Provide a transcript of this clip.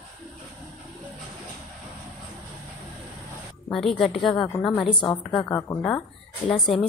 మరీ గట్టిగా కాకుండా మరీ సాఫ్ట్గా కాకుండా ఇలా సెమీ